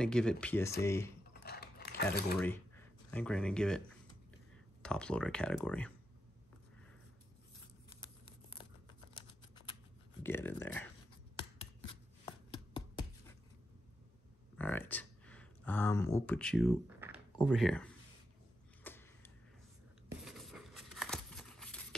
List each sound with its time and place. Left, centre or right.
0.0 s speech: centre
1.3 s mechanisms: left
3.1 s speech: centre
8.0 s tearing: centre
10.2 s speech: centre
11.9 s chopping: centre
14.6 s speech: centre
18.9 s a sound: centre